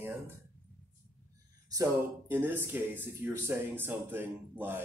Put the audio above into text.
And. So in this case, if you're saying something like,